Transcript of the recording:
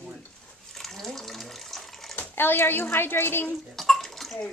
Ellie, are you hydrating?